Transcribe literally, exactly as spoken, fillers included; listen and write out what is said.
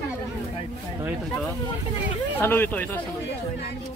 Ito, ito, ito. Saluyot ito, ito, saluyot.